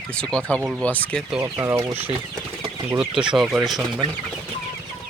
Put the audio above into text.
কিছু কথা বলবো আজকে, তো আপনারা অবশ্যই গুরুত্ব সহকারে শুনবেন।